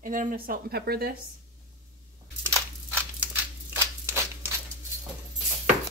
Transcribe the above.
And then I'm going to salt and pepper this.